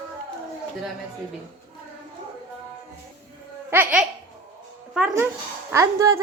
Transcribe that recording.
സിബി. ഏയ് ഏയ്, പറഞ്ഞ അതെന്തുവാ?